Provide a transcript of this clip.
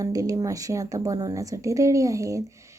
आणलेली मासे आता बनवण्यासाठी रेडी आहेत.